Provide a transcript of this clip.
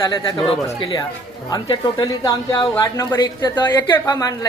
झाल्या त्या वापस केल्या. आमच्या टोटली तर आमच्या वार्ड नंबर 1चे तर एकही फॉर्म आणला.